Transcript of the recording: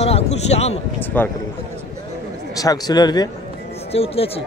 راه كلشي عامر. تبارك الله. شحال قلتوا لها البيع؟ 36.